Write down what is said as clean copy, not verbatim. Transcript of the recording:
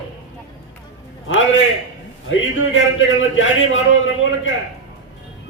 ಆದರೆ 5 ಗ್ಯಾರಂಟಿಗಳನ್ನ ಜಾರಿ ಮಾಡುವುದರ ಮೂಲಕ.